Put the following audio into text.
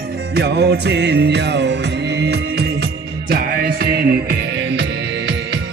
有情有义在心间。